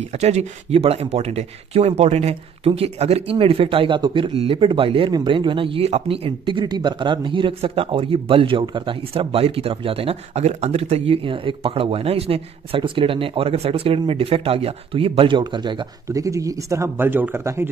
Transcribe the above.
अच्छा जी, ये बड़ा इंपॉर्टेंट है। क्यों इंपॉर्टेंट है? क्योंकि अगर इनमें डिफेक्ट आएगा तो फिर lipid bilayer membrane जो है ना ये अपनी इंटीग्रिटी बरकरार नहीं रख सकता और ये बल्ज आउट करता है, इस तरह बाहर की तरफ जाता है ना। अगर अंदर की तरफ ये एक पकड़ा हुआ है ना इसने साइटोस्केलेटन ने, और अगर साइटोस्केलेटन में डिफेक्ट आ गया तो ये बल्ज आउट कर जाएगा। तो देखिए जी ये इस तरह बल्ज आउट करता है।